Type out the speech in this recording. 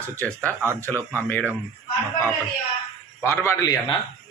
వచ్చేస్తా. అంచలోపు మా మేడం మా పాప వాటర్ బాటిల్ అన్న.